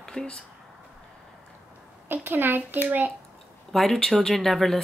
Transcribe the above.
Please. And can I do it? Why do children never listen?